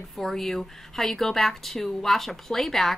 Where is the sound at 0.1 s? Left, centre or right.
Centre.